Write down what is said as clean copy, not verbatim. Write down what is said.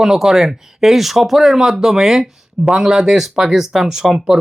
করেন। এই সফরের মাধ্যমে বাংলাদেশ পাকিস্তান সম্পর্ক।